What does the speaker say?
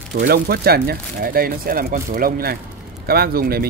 Chổi lông phớt trần nhá. Đấy, đây nó sẽ là một con chổi lông như này. Các bác dùng để mình.